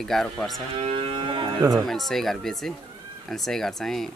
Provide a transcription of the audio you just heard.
गाह्रो पर्छ भनेर चाहिँ मैले सही घर बेचेँ। अनि सही घर चाहिँ।